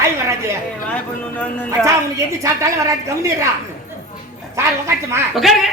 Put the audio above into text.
வாய் வராது. மச்சான், உனக்கு எது சாப்பிட்டாலும் வராது, கவனிடுறா. சார் உக்காட்டுமா? உட்காருங்க.